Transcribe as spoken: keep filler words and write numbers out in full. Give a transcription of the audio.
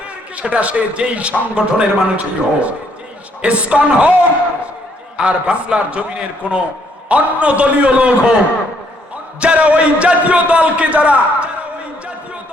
সেটা সে যেই সংগঠনের মানুষই হোক, ইসকন হোক আর বাংলার জমিনের কোন অন্য দলীয় লোক হোক, যারা ওই জাতীয় দলকে যারা।